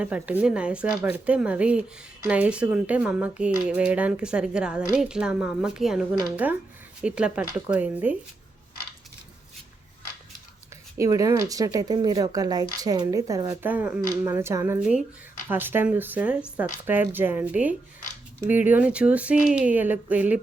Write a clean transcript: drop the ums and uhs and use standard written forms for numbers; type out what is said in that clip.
పట్టింది. నైస్గా పడితే మరీ నైస్గా ఉంటే మా అమ్మకి వేయడానికి సరిగ్గా రాదని ఇట్లా మా అమ్మకి అనుగుణంగా ఇట్లా పట్టుకోయింది. ఈ వీడియో నచ్చినట్టయితే మీరు ఒక లైక్ చేయండి. తర్వాత మన ఛానల్ని ఫస్ట్ టైం చూస్తే సబ్స్క్రైబ్ చేయండి. వీడియోని చూసి వెళ్ళి.